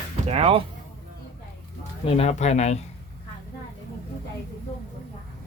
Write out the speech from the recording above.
แจ๋ว นี่นะครับภายใน